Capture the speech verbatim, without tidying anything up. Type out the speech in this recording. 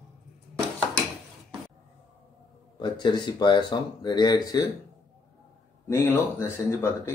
பச்சரிசி பாயாசம் ரெடி ஆயிடுச்சு. நீங்களும் இதை செஞ்சு பார்த்துட்டு.